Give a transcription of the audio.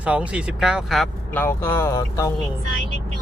2:49ครับ เราก็ต้อง ซ้ายเล็กน้